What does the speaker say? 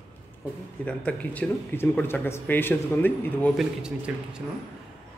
Okay, ఇదంతా kitchen. Kitchen కూడా చక్కగా స్పేషియస్గా ఉంది. ఇది ఓపెన్ కిచెన్ ఇచ్చాడు కిచెన్.